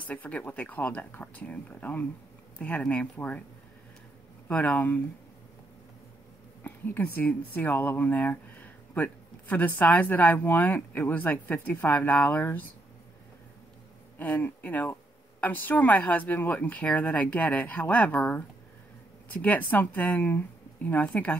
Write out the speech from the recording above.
I forget what they called that cartoon, but they had a name for it. But you can see all of them there. But for the size that I want, it was like $55. And, you know, I'm sure my husband wouldn't care that I get it. However, to get something, you know, I think I